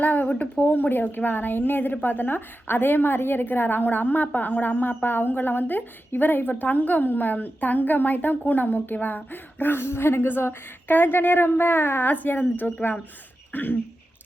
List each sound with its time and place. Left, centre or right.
0.0 s a woman's voice: left
13.5 s throat clearing: left